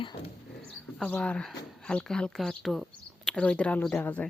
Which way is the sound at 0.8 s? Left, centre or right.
Centre.